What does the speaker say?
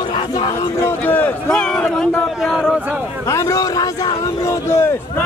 राजा हाम्रो देश, प्राणभन्दा प्यारो छ। हाम्रो राजा हाम्रो देश।